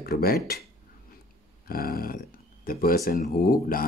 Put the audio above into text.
Acrobat, the person who